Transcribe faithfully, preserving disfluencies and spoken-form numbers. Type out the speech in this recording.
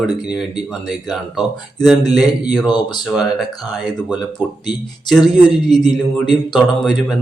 എടുക്കിന് വേണ്ടി വന്നേക്കുകയാണ് കേട്ടോ. ഇത് കണ്ടില്ലേ, ഈ റോബസ്റ്റ വാഴയുടെ കായ ഇതുപോലെ പൊട്ടി ചെറിയൊരു രീതിയിലും കൂടിയും തുടം വരും.